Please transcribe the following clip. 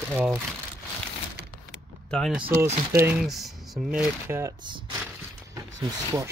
Of dinosaurs and things, some meerkats, some squash.